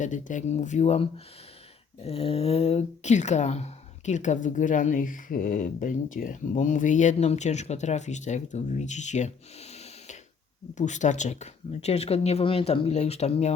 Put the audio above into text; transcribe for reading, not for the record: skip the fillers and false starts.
Wtedy, tak jak mówiłam, kilka wygranych będzie, bo mówię, jedną ciężko trafić, tak jak tu widzicie, pustaczek. No ciężko, nie pamiętam, ile już tam miałam.